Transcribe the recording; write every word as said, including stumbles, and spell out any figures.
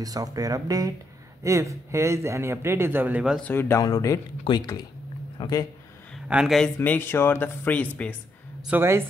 Software update. If here is any update is available, so you download it quickly. Okay, and guys, make sure the free space. So guys,